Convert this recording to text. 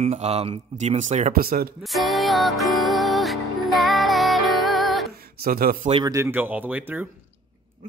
Demon Slayer episode. So the flavor didn't go all the way through.